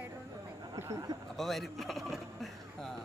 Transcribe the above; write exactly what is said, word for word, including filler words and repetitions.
അപ്പോൾ വരും. ആ.